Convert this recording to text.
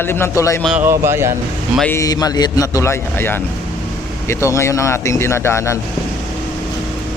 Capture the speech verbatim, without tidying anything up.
Ilalim ng tulay, mga kababayan, may maliit na tulay. Ayan. Ito ngayon ang ating dinadaanan.